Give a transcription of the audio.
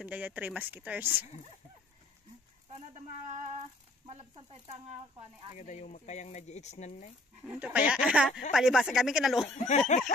Daya Three Musketeers. Pana da malabsan tayo tanga kuan ni Aga dayo makayang na GH nan eh. Ito kaya, palibasa kami kinalo.